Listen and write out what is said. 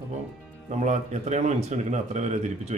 അപ്പോൾ നമ്മൾ എത്രയാണോ ഇൻസുലിൻ എടുക്കുന്നത് അത്ര വരെ തിരിപ്പിച്ച്.